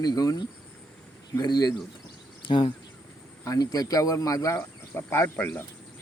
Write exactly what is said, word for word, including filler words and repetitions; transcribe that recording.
घेऊन घरी येत होतो हां. आणि त्याच्यावर माझा असा पाय पडला.